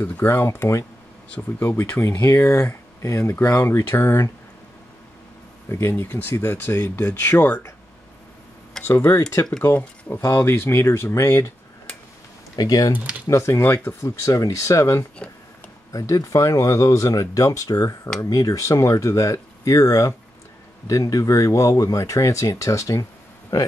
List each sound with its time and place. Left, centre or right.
0.0 s speech: left
1.6 s speech: left
2.0 s speech: left
3.6 s speech: left
5.7 s speech: left
8.8 s speech: left
12.5 s speech: left
13.3 s speech: left